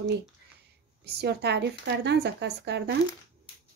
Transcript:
Бисёр таъриф кардан, заказ кардан.